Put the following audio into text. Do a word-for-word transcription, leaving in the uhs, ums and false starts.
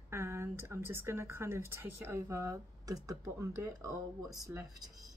And I'm just gonna kind of take it over the, the bottom bit or what's left.